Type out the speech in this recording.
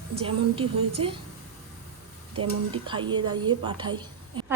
যেমনটি হয়েছে তেমনটি খাইয়ে দাইয়ে পাঠাই।